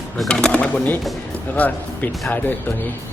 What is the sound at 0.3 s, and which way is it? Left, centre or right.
Speech, centre.